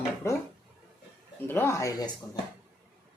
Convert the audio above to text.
ఇప్పుడు ఇందులో ఆయిల్ వేసుకుందాం.